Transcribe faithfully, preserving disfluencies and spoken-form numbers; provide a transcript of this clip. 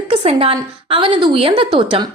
சென்றான். அவனது உயர்ந்த தோற்றம்.